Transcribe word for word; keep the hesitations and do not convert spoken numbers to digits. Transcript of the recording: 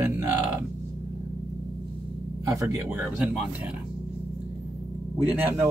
In, uh, I forget where, it was in Montana. We didn't have no